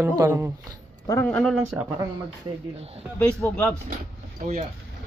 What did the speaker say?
Ano, parang Parang ano lang siya, parang mag-steady lang siya. Baseball gloves. Oh yeah.